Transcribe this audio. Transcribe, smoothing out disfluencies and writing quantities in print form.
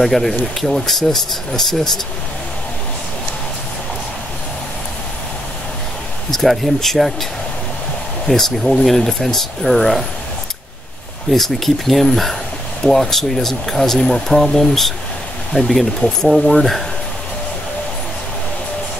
I got a kill assist. He's got him checked, basically holding in a defense, or basically keeping him blocked so he doesn't cause any more problems. I begin to pull forward.